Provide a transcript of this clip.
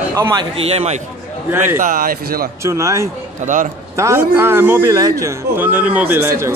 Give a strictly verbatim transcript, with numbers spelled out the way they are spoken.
Olha o Mike aqui, e aí, Mike? Como E aí? É que tá a F Z lá? Tonight? Tá da hora? Tá, tá, é mobilete, é. Tô andando de mobilete agora.